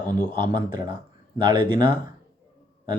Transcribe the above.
ಒಂದು ಆಮಂತ್ರಣ. ನಾಳೆ ದಿನ.